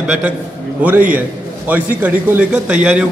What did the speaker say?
बैठक हो रही है और इसी कड़ी को लेकर तैयारियों।